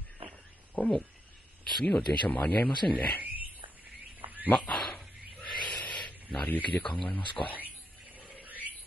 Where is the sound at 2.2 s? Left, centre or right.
Left.